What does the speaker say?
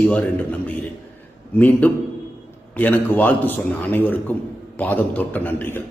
செய்வார் என்று நம்புகிறேன். மீண்டும் எனக்கு வாழ்த்து சொன்ன அனைவருக்கும் பாதம் தொட்ட நன்றிகள்.